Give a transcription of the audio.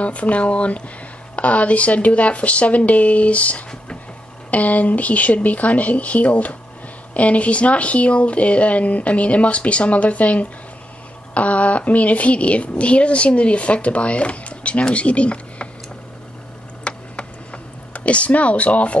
From now on. They said do that for 7 days, and he should be kind of healed. And if he's not healed, then, I mean, it must be some other thing. I mean, if he doesn't seem to be affected by it. Gennaro's eating. It smells awful.